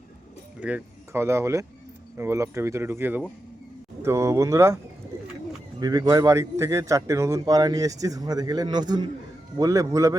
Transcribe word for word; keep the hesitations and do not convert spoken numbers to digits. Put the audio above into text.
এটাকে খাওয়া দাওয়া হলে লফটের ভিতরে ঢুকিয়ে দেবো। তো বন্ধুরা, বিবেক ভাই বাড়ির থেকে চারটে নতুন পাড়া নিয়ে এসেছি, তোমরা দেখলে। নতুন বললে ভুল হবে।